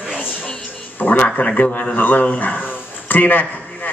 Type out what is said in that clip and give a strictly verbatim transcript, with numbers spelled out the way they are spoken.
But we're not gonna go at it alone. T-Neck.